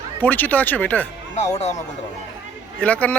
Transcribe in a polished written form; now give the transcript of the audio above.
পরিচিত আছে মেয়েটা? না, ওটা আমরা বলতে পারবো না। এলাকার নাম?